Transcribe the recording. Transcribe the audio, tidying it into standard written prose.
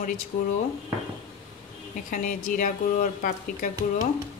মরিচ গুঁড়ো, এখানে জিরা গুঁড়ো আর পাপরিকা গুঁড়ো।